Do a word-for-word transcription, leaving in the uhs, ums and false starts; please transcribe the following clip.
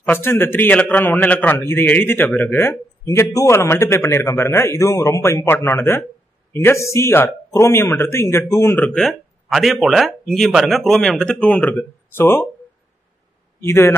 First இந்த three electron one electron இதை எழுதிட்ட பிறகு இங்க டூ ஆல மல்டிப்ளை பண்ணியிருக்கேன் பாருங்க. இதுவும் ரொம்ப இம்பார்ட்டன்ட் ஆனது. இங்க சிஆர் குரோமியம்ன்றது இங்க டூன்னு இருக்கு. அதே போல இங்கேயும் பாருங்க குரோமியம்ன்றது டூன்னு இருக்கு. ஸோ இது.